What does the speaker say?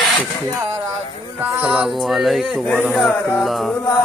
আসসালামু আলাইকুম ওয়া রাহমাতুল্লাহ।